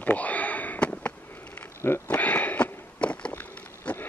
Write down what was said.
Yeah.